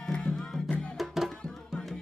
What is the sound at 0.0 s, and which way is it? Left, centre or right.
Music, centre.